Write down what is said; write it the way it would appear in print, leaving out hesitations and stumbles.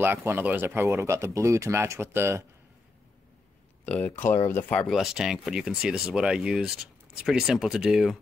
Black one, otherwise I probably would have got the blue to match with the color of the fiberglass tank, but you can see this is what I used. It's pretty simple to do.